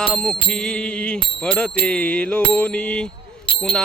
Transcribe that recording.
मुखी पडते लोणी. कुणा.